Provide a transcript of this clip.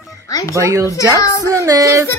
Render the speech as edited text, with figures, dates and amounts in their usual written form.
Ay, çok Bayılacaksınız.